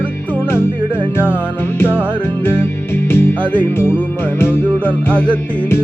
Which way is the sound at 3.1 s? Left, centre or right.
Left.